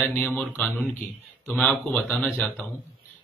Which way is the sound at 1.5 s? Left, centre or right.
Centre.